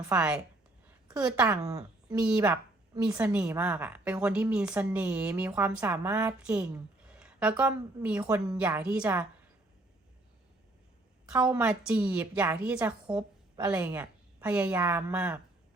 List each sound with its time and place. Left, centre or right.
0.0 s a woman's voice: centre
11.3 s a woman's voice: centre